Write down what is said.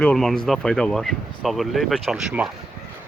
Olmanızda fayda var. Sabırlı ve çalışma.